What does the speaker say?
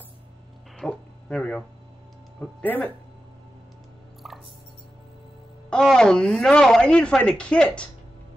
Oh, there we go. Oh, damn it. Oh no, I need to find a kit.